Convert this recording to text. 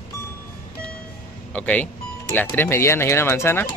Ok. Las tres medianas y una manzana.